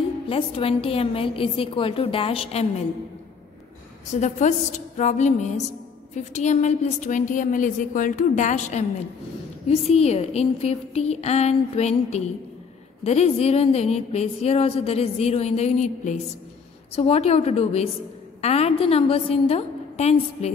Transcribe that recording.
Plus 20 ml is equal to dash ml. So the first problem is 50 ml plus 20 ml is equal to dash ml. You see here in 50 and 20 there is 0 in the unit place. Here also there is 0 in the unit place. So what you have to do is add the numbers in the tens place.